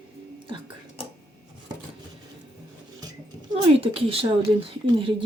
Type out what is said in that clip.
Так. Ну і такий ще один інгредієнт.